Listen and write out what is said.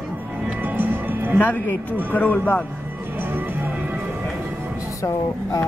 Navigate to Karol Bagh. So.